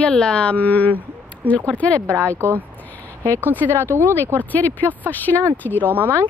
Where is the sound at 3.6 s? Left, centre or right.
Right.